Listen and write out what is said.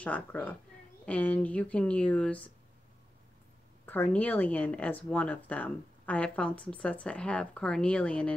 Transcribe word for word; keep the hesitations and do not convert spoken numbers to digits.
Chakra, and you can use carnelian as one of them. I have found some sets that have carnelian in.